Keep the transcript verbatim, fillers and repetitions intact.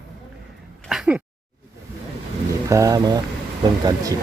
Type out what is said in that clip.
นี่พามาเบิ่งการฉีด